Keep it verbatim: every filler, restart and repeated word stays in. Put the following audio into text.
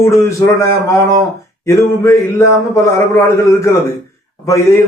சூடு சுரண மானம் எதுவுமே இல்லாம பல அரபு நாடுகள் இருக்கிறது. அப்ப இதை.